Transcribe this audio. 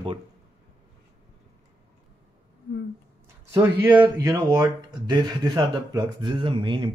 Board. So here, you know what, these are the plugs. This is the main